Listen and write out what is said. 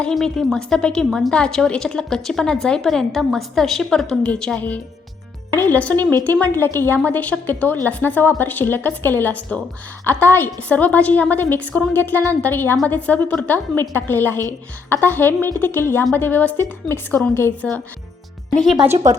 ही मेथी मस्तपैकी मंद आचेवर याच्यातला कच्चेपणा जाईपर्यंत मस्त अशी परतून घ्यायची आहे. आणि लसूणी मेथी म्हटलं की यामध्ये शक्यतो लसणाचा वापर शिल्लकच केलेला असतो. आता सर्व भाजी यामध्ये मिक्स करून घेतल्यानंतर यामध्ये चवीपुरतं मीठ टाकलेलं आहे. आता हे मीठ देखील यामध्ये व्यवस्थित मिक्स करून घ्यायचं आणि ही भाजी परतून.